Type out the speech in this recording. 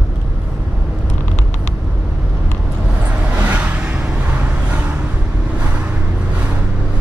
(no speech)